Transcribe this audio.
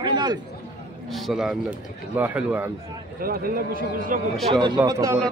الصلاة على النبي. الله حلوة يا عم. صلاة النبي شوف الزق. ما شاء الله تبارك.